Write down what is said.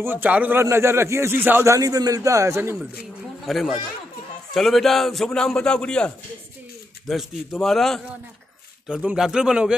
चारों तरफ नजर रखिए, इसी सावधानी पे मिलता है, ऐसा नहीं मिलता। अरे माता, चलो बेटा शुभ नाम बताओ गुड़िया। दृष्टि। तुम्हारा? तो तुम डॉक्टर बनोगे।